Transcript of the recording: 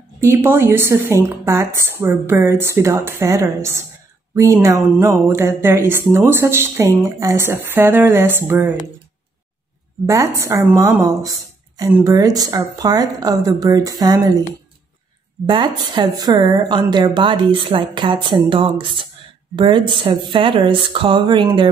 People used to think bats were birds without feathers. We now know that there is no such thing as a featherless bird. Bats are mammals, and birds are part of the bird family. Bats have fur on their bodies like cats and dogs. Birds have feathers covering their